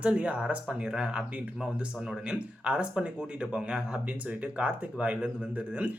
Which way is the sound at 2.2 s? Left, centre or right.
Right.